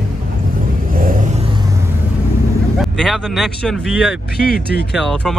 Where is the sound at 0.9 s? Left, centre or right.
Right.